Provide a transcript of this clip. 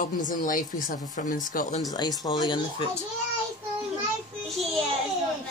Problems in life we suffer from in Scotland is ice lolly on the foot. Yeah.